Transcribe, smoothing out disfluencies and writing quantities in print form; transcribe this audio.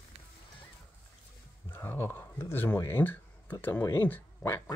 Nou, dat is een mooie eend. Wat een mooie eend.